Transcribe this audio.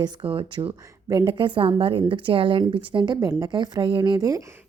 చేసుకోవచ్చు. బెండకాయ సాంబార్ ఎందుకు చేయాలి అనిపించింది అంటే బెండకాయ ఫ్రై అనేది.